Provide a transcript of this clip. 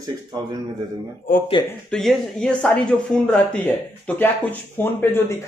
6000 में दे दूंगा। ओके, तो ये सारी जो फोन रहती है, तो क्या कुछ फोन पे जो दिखा।